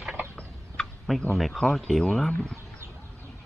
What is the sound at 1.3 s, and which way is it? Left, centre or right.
Speech, centre.